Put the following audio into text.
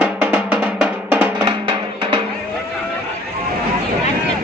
(no speech)